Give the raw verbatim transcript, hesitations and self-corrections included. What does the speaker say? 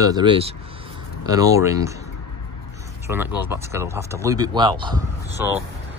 There is an O-ring, so when that goes back together we'll have to lube it well. So.